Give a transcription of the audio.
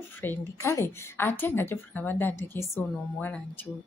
Girlfriend. Kale ate nga Geoffrey abadde ategeesa ono omuwala nti.